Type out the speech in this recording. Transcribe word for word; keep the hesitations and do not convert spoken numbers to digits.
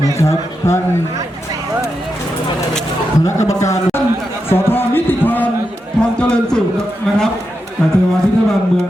นะครับท่าน คณะกรรมการสทนิติพรทองเจริญสุขนะครับเทวาธิเทศบาลเมือง